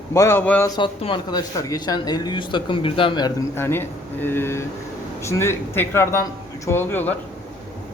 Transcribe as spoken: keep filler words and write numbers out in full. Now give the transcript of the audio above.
Baya baya sattım arkadaşlar. Geçen elli yüz takım birden verdim. Yani e, şimdi tekrardan çoğalıyorlar.